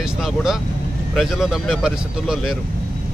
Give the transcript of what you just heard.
చేసినా కూడా ప్రజలు నమ్మే పరిస్థితుల్లో లేరు.